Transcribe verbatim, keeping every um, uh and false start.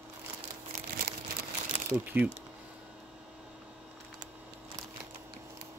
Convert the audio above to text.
So cute.